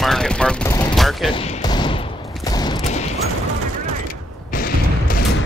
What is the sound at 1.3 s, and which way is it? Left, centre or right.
Fusillade, centre.